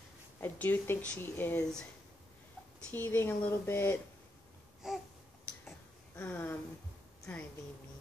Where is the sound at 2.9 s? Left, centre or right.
Left.